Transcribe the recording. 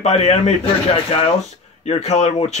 By the enemy projectiles, your color will change.